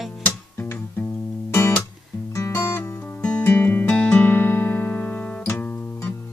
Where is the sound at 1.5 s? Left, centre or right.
Left.